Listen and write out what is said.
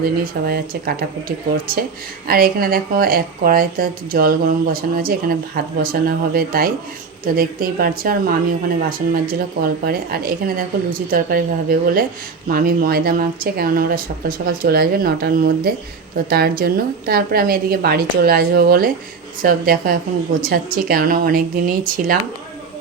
সবাই হচ্ছে কাটাকুটি করছে। আর এখানে দেখো এক কড়াইতে জল গরম বসানো আছে, এখানে ভাত বসানো হবে তাই তো দেখতেই পারছো। আর মামি ওখানে বাসন মাজছিল কলপারে। আর এখানে দেখো লুচি তরকারি হবে বলে মামি ময়দা মাখছে, কেননা ওরা সকাল সকাল চলে আসবে 9টার মধ্যে, তো তার জন্য। তারপরে আমি এদিকে বাড়ি চলে আসবো বলে সব দেখো এখন গোছাচ্ছি, কেননা অনেক দিনই ছিলাম।